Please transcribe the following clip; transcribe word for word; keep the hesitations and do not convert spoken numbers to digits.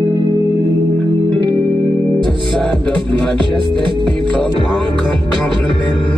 Side of my chest that be One come compliment.